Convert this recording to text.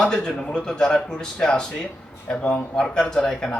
আমাদের জন্য মূলত যারা টুরিস্টে আসে এবং ওয়ার্কার যারা এখানে।